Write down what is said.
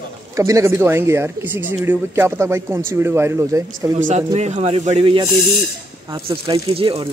कभी ना कभी तो आएंगे यार किसी किसी वीडियो पे, क्या पता भाई कौन सी वीडियो वायरल हो जाए, इसका भी कोई पता नहीं और साथ में होता। हमारे बड़े भैया के भी आप सब्सक्राइब कीजिए और।